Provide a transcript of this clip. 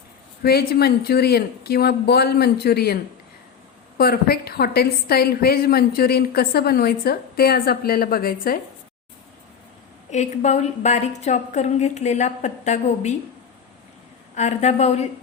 Veg Manchurian किंवा ball Manchurian, perfect hotel style veg Manchurian कसं बनवायचं ते आज आपल्याला बघायचं आहे. एक बाउल बारीक चॉप करून घेतलेला पत्ता गोबी, अर्धा बाउल.